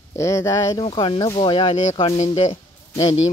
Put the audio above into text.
ഏതായാലും കണ്ണ് പോയാലേ കണ്ണിന്റെ നിലയും.